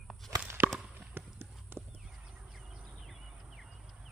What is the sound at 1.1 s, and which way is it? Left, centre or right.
Clip-clop, right.